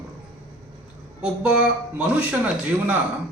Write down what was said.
ಒಬ್ಬ ಮನುಷ್ಯನ ಜೀವನ.